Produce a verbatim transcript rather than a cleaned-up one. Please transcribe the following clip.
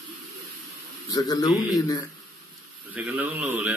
စကလုံးတွေနဲ့ စကလုံးလို့လည်း။